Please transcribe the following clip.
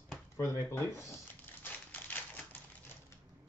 for the Maple Leafs.